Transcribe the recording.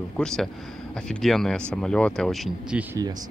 Вы в курсе? Офигенные самолеты, очень тихие.